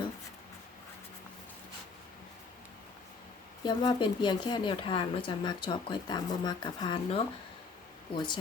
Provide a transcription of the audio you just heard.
ย้ำว่าเป็นเพียงแค่แนวทางเนาะจะมักชอบค่อยตามบ่มักกะพานเนาะ โปรดใช้